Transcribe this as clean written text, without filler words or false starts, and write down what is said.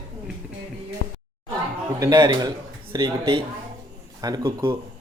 ഫുഡിന്റെ കാര്യങ്ങൾ ശ്രീകുട്ടി ആൻഡ് കുക്കു.